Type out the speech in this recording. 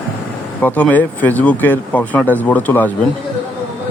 প্রথমে ফেসবুকের প্রফেশনাল ড্যাশবোর্ডে চলে আসবেন।